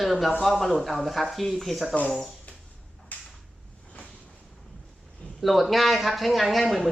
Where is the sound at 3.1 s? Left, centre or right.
Left.